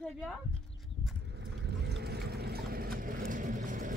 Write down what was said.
بیا.